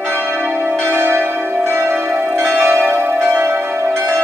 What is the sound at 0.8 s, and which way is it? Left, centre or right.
Change ringing, right.